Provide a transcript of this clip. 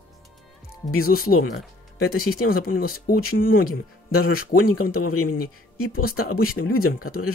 Безусловно, эта система запомнилась очень многим, даже школьникам того времени и просто обычным людям, которые